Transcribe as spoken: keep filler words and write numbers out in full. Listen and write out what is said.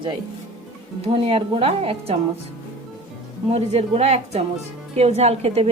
ধনিয়ার গুঁড়া এক চামচ, মরিচের গুঁড়া এক চামচ। কেউ ঝাল খেতে।